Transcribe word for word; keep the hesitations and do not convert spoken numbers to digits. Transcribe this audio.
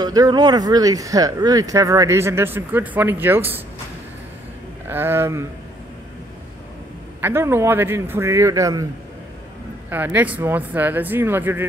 There are a lot of really, really clever ideas, and there's some good funny jokes. Um, I don't know why they didn't put it out um, uh, next month. Uh, that seemed like it.